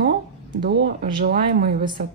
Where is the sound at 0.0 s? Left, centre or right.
Right.